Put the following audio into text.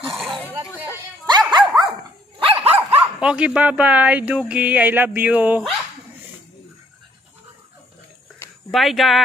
Okay, bye-bye, Dugi. I love you. Bye, guys.